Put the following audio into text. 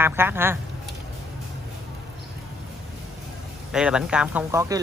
Cam khác ha. Đây là bánh cam không có cái.